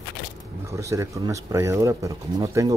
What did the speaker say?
Mejor sería con una sprayadora, pero como no tengo,